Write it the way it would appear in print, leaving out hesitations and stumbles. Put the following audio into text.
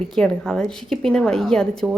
ഇരിക്കുകയാണ്. അവർക്ക് പിന്നെ വയ്യ, അത് ചോറ്.